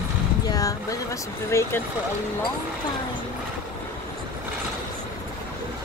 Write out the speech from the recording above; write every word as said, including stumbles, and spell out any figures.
Yeah, but it was vacant for a long time.